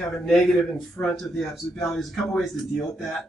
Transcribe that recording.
Have a negative in front of the absolute value. There's a couple ways to deal with that.